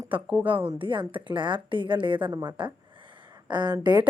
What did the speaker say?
తక్కువగా ఉంది, అంత క్లారిటీగా లేదనమాట. డే.